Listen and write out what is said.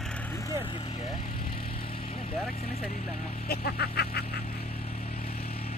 எங்கே அடிச்சிட்டு இருக்க? என்ன டேரக்ஷனே சரியில்லை அம்மா.